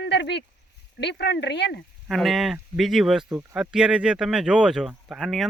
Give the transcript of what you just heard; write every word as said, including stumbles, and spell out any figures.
અંદર બી ડિફરન્ટ રહે ને. અને બીજી વસ્તુ, અત્યારે જે તમે જોવો છો તો આની.